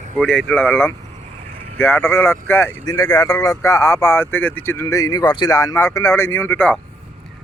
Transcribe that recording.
കൂടിയായിട്ടുള്ള വെള്ളം. ഗേഡറുകളൊക്കെ, ഇതിന്റെ ഗേഡറുകളൊക്കെ ആ ഭാഗത്തേക്ക് എത്തിച്ചിട്ടുണ്ട്. ഇനി കുറച്ച് ലാൻഡ്മാർക്കിന്റെ അവിടെ ഇനിയുണ്ട് കേട്ടോ.